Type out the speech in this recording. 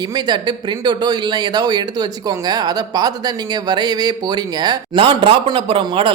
Image ஆட்டு print அவுட்டோ இல்லை ஏதாவது எடுத்து வச்சுக்கோங்க. அதை பார்த்து தான் நீங்கள் வரையவே போறீங்க. நான் டிரா பண்ண போகிற மாடல்.